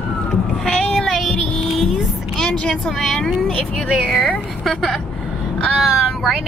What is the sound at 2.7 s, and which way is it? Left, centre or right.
Speech, centre.